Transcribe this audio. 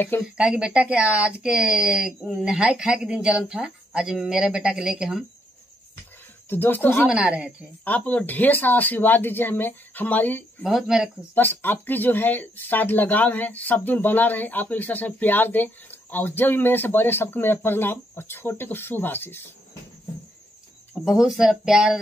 काहे कि बेटा के आज के नहाए खाए के दिन जन्म था, आज मेरे बेटा के लेके हम तो दोस्तों खुशी मना रहे थे। आप लोग ढेर सारा आशीर्वाद दीजिए हमें, हमारी बहुत मेरा खुश, बस आपकी जो है साथ लगाव है, सब दिन बना रहे, आप इस तरह से प्यार दें। और जब भी मेरे से बड़े सबको मेरा प्रणाम और छोटे को शुभ आशीष। बहुत सारा प्यार।